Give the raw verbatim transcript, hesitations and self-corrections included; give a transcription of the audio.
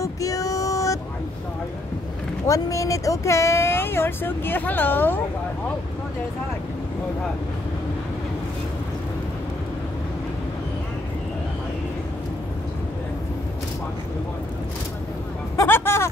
Cute. One minute, okay? You're so cute. Hello. 好，多謝晒。